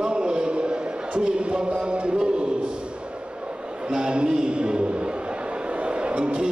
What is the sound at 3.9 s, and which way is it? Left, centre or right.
Speech, right.